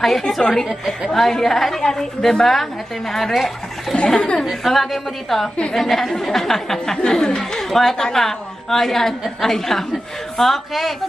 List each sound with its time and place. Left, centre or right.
0.4 s a woman's voice: centre
3.9 s speech: left
4.5 s a woman's voice: centre